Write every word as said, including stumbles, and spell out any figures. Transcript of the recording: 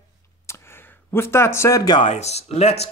With that said, guys, let's